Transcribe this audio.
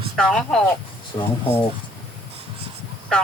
26 26